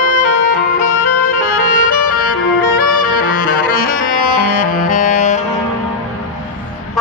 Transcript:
(no speech)